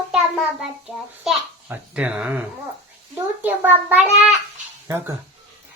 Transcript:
ತಮ್ಮ ಬಚ್ಚತ್ತೆ. ಅಷ್ಟೇನಾ? ಡ್ಯೂಟಿ ಬಬ್ಬರ. ಯಾಕ?